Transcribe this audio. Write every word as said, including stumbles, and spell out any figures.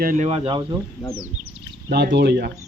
લેવા જાઓ છો? દાધોળિયા.